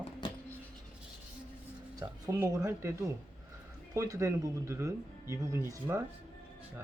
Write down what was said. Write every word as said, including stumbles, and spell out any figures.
자, 손목을 할 때도 포인트 되는 부분들은 이 부분이지만, 자,